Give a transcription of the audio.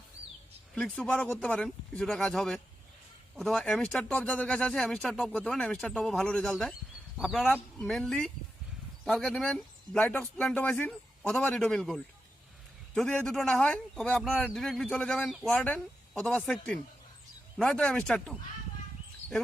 Flicks সুপারও করতে পারেন, কিছুটা কাজ হবে। অথবা অ্যামিস্টার টপ যাদের কাছে আছে অ্যামিস্টার টপ করতে পারেন, অ্যামিস্টার টপও ভালো রেজাল্ট দেয়। আপনারা মেনলি টার্গেট নেবেন ব্লাইটক্স প্ল্যান্টোমাইসিন অথবা রিডোমিল গোল্ড। যদি এই দুটো না হয় তবে আপনারা ডিরেক্টলি চলে যাবেন ওয়ার্ডেন অথবা সেকটিন, নয়তো অ্যামিস্টার টপ।